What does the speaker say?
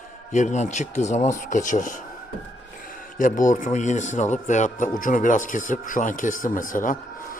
Yerinden çıktığı zaman su kaçırır. Ya bu hortumun yenisini alıp veyahut da ucunu biraz kesip, şu an kestim mesela.